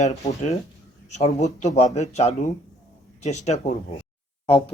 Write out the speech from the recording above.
এয়ারপোর্টে সর্বোত্তমভাবে চালু চেষ্টা করব।